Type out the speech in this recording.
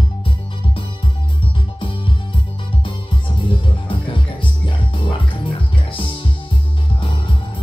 Sambil olahraga guys, biar keluar keringat guys.